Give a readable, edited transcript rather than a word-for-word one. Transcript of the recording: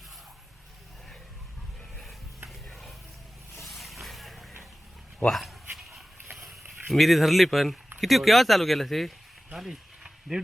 वा, मिरी धरली पण किती केव्हा चालू केलं ते? झाली.